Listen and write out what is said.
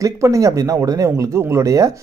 click பண்ணீங்க அப்படின்னா உடனே உங்களுக்கு உங்களுடைய